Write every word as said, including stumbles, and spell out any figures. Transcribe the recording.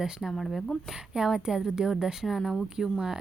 ದರ್ಶನ ಮಾಡಬೇಕು. ಯಾವತ್ತೇ ಆದರೂ ದೇವ್ರ ದರ್ಶನ ನಾವು ಕ್ಯೂ ಮಾ.